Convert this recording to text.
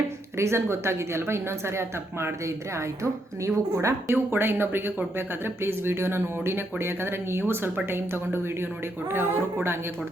Reason ಗೊತ್ತಾಗಿದೆಯಲ್ವ? ಇನ್ನೊಂದು ಸಾರಿ ಆ ತಪ್ಪು ಮಾಡದೇ ಇದ್ದರೆ ಆಯಿತು. ನೀವು ಕೂಡ ಇನ್ನೊಬ್ಬರಿಗೆ ಕೊಡಬೇಕಾದ್ರೆ ಪ್ಲೀಸ್ ವೀಡಿಯೋನ ನೋಡಿನೇ ಕೊಡಿ. ಯಾಕಂದರೆ ನೀವು ಸ್ವಲ್ಪ ಟೈಮ್ ತೊಗೊಂಡು ವೀಡಿಯೋ ನೋಡಿ ಕೊಟ್ಟರೆ ಅವರು ಕೂಡ ಹಂಗೆ ಕೊಡ್ತಾರೆ.